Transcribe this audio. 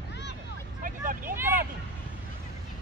Haide, Davide, urcă, Radu!